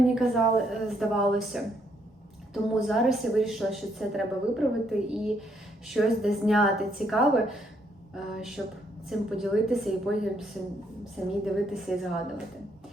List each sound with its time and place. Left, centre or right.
0.0 s a woman's voice: centre
11.4 s a woman's voice: centre